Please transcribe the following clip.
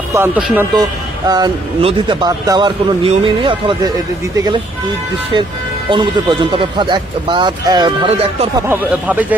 তো আন্তঃসীমান্ত নদীতে বাঁধ দেওয়ার কোনো নিয়মই নেই, অথবা দিতে গেলে দুই দেশের অনুমতির প্রয়োজন। তবে ভারত একতরফা ভাবে যে।